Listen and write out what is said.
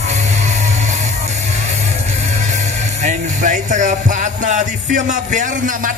Ein weiterer Partner, die Firma Werner.